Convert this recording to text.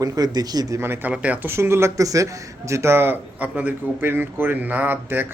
Open করে দেখিয়ে দিই, মানে কালারটা এত সুন্দর লাগতেছে যেটা আপনাদেরকে ওপেন করে না দেখা।